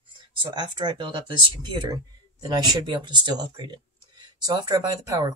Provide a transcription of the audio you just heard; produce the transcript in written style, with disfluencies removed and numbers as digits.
So after I build up this computer, then I should be able to still upgrade it. So after I buy the power